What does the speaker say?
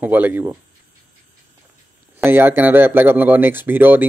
হ'ব লাগিব। ইয়াৰ কেনেদৰে এপ্লাই কৰিব, আপোনালোকৰ নেক্সট ভিডিঅ' দিম।